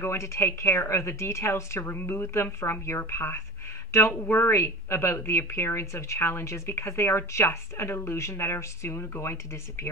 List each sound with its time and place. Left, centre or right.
0.0 s speech: left